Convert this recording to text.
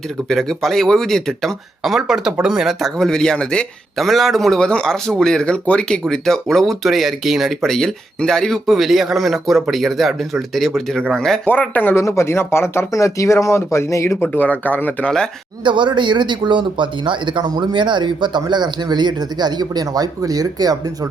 பிறகு பழைய ஓய்வூதிய திட்டம் அமல்படுத்தப்படும் என தகவல் வெளியானது. தமிழ்நாடு முழுவதும் அரசு ஊழியர்கள் கோரிக்கை குறித்த உளவுத்துறை அறிக்கையின் அடிப்படையில் இந்த அறிவிப்பு வெளியாகலாம் என கூறப்படுகிறது அப்படின்னு சொல்லிட்டு தெரியப்படுத்தியிருக்கிறாங்க. போராட்டங்கள் வந்து பார்த்தீங்கன்னா பல தரப்பினர் தீவிரமாக வந்து பார்த்தீங்கன்னா ஈடுபட்டு வர காரணத்தினால இந்த வருட இறுதிக்குள்ளே வந்து பார்த்தீங்கன்னா இதுக்கான முழுமையான அறிவிப்பை தமிழக அரசுலையும் வெளியிடுறதுக்கு அதிகப்படியான வாய்ப்புகள் இருக்குது அப்படின்னு சொல்லிட்டு.